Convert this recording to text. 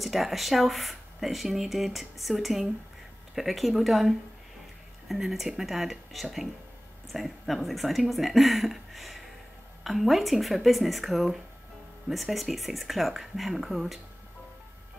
Sorted out a shelf that she needed sorting to put her keyboard on, and then I took my dad shopping. So that was exciting, wasn't it? I'm waiting for a business call. It was supposed to be at 6 o'clock and they haven't called.